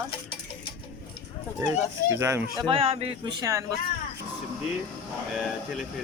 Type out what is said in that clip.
Çok Evet, güzel. Ve güzelmiş değil mi? bayağı büyükmüş yani. Bak. Şimdi teleferik.